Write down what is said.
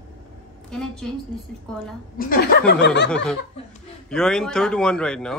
Can I change? This is cola. No. You're in third one right now.